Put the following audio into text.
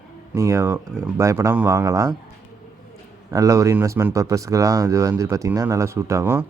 நீங்கள் பயப்படாமல் வாங்கலாம். நல்ல ஒரு இன்வெஸ்ட்மெண்ட் பர்பஸ்க்கெல்லாம் இது வந்து பார்த்திங்கன்னா நல்லா சூட் ஆகும்.